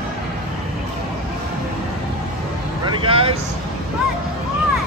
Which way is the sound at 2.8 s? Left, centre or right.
Centre.